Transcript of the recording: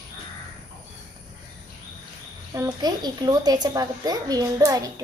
നമുക്ക് ഈ ഗ്ലൂ തേച്ച ഭാഗത്ത് വീണ്ടും അരിയിട്ട്.